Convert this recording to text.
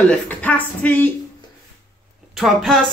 Lift capacity, 12 person.